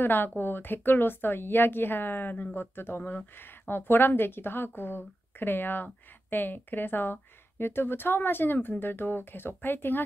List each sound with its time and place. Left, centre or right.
0.0 s a woman's voice: left
3.0 s speech: left
3.3 s a woman's voice: left